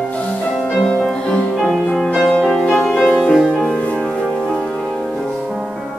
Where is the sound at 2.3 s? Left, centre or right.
Centre.